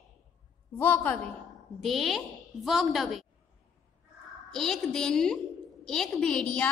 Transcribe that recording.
Walk away. They walked away. एक दिन एक भेड़िया।